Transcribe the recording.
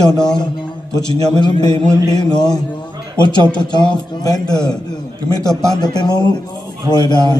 Nó tôi chỉ nhớ mấy lúc bê muốn bê nó tôi cho vendor cái mấy tờ ban được cái món Florida.